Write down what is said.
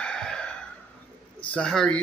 So how are you?